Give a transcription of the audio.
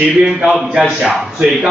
斜边高比较小，所以。